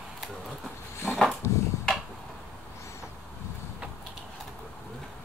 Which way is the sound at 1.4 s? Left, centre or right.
Left.